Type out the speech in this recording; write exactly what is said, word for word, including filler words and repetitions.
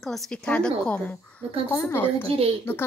Classificada Com nota, como no canto superior com nota, direito. No.